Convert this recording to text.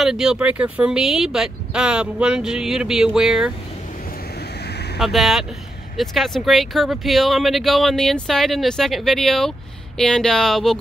A deal breaker for me, but wanted you to be aware of that. It's got some great curb appeal. I'm going to go on the inside in the second video, and we'll